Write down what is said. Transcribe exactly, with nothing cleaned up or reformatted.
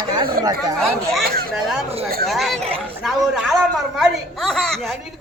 நான் ஒரு ஆலாமரம் மாதிரி. நீ அணில்.